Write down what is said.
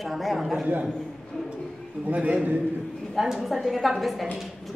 Zvamai vanga hanzi musatenge kagumbezi kadiki.